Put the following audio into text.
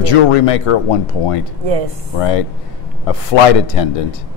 Jewelry maker at one point. Yes. Right? A flight attendant.